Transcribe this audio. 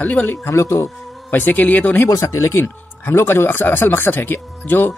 हल्ली बल्ली हम लोग तो पैसे के लिए तो नहीं बोल सकते, लेकिन हम लोग का जो असल मकसद है कि जो।